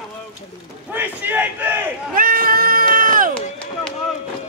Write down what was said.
Appreciate me! No!